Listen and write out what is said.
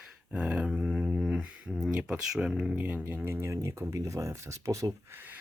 Nie patrzyłem, nie kombinowałem w ten sposób.